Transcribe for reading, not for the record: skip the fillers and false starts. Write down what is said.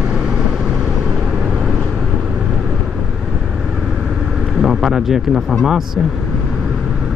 Dá uma paradinha aqui na farmácia.